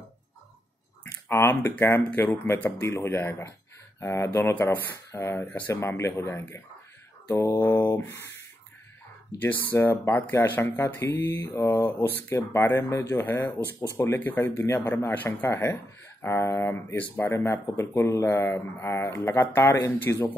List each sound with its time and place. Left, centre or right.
1.3 s speech: left
7.2 s mantra: left
7.8 s speech: left
9.4 s speech: left
9.8 s speech: left
11.3 s speech: left
12.3 s speech: left
17.2 s speech: left